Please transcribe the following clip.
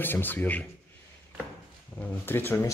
Совсем свежий. Третьего месяца.